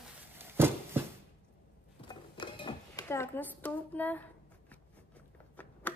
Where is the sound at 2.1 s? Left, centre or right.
Centre.